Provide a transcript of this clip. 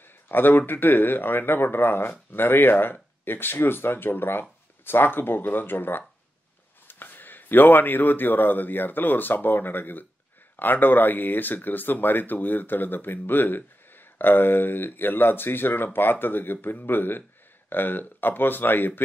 அதை விட்டுட்டு அவன் என்ன பண்றான், நிறைய எக்ஸ்கியூஸ் தான் சொல்றான், சாக்கு போக்கு தான் சொல்றான். யோவான் 21வது அதிகாரத்துல ஒரு சம்பவம் நடக்குது. ஆண்டவராகிய இயேசு கிறிஸ்து மரித்து உயிர் தெழுந்த பின்பு எல்லா சீஷர்களும் பார்த்ததுக்கு பின்பு அப்போஸ்தலனாகிய